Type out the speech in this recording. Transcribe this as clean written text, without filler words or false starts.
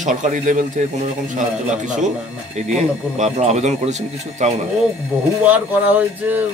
সরকারি লেভেল থেকে কোনো রকম সাহায্য বা কিছু এই নিয়ে, বা আপনারা আবেদন করেছেন কিছু? তাও না। ও বহুবার করা হয়েছে।